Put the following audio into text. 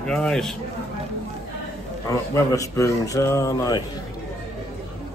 Guys, I'm at Wetherspoons, aren't I?